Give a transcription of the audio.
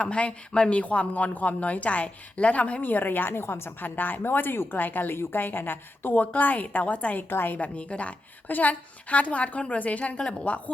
ำให้มันมีความงอนความน้อยใจ และทำให้มีระยะในความสัมพันธ์ได้ ไม่ว่าจะอยู่ไกลกันหรืออยู่ใกล้กันนะ ตัวใกล้แต่ว่าใจไกลแบบนี้ก็ได้ เพราะฉะนั้น heart to heart conversation ก็เลยบอกว่า